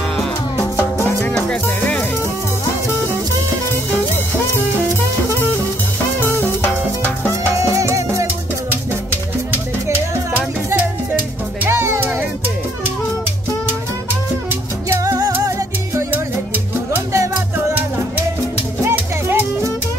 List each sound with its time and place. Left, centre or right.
1.3 s music: centre
6.1 s music: left
7.5 s music: right
9.5 s music: right
17.1 s music: right
18.9 s music: right